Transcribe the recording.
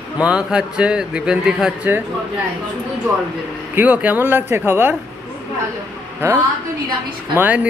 মা খাচ্ছে, দীপেন্তি খাচ্ছে। শুধু জল বেরোয়। কি গো, কেমন লাগছে খাবার? ভালো। হ্যাঁ, মা তো নিরামিষ। মায়ের।